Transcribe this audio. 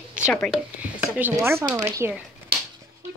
Stop right here. There's a water bottle right here.